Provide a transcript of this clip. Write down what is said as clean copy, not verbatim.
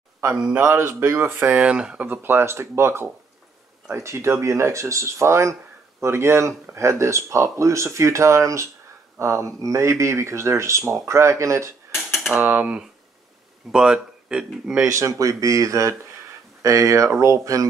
I'm not as big of a fan of the plastic buckle. ITW Nexxus is fine, but again, I had this pop loose a few times, maybe because there's a small crack in it, but it may simply be that a roll pin